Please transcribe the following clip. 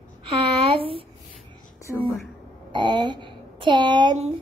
Has Super. 10.